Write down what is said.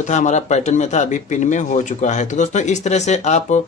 था हमारा पैटर्न में था, अभी पिन में हो चुका है। तो दोस्तों इस तरह से आप।